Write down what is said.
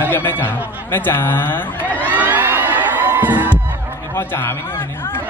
เรียกแม่จ๋าแม่จ๋า มีพ่อจ๋าไหมเนี่ยวันนี้